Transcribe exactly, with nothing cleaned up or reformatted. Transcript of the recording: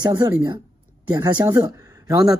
相册里面，点开相册，然后呢。